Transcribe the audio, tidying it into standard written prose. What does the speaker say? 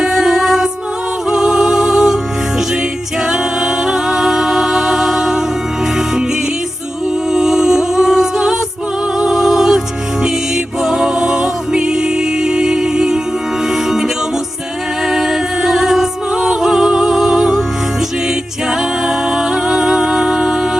Мого життя. Ісус Господь і Бог мій, в ньому сенс мого життя.